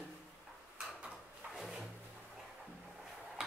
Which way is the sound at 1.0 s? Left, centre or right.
Centre.